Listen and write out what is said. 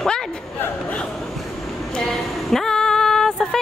What? Na, ça fait.